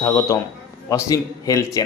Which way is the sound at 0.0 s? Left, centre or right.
Centre.